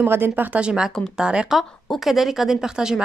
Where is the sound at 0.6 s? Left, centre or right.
Centre.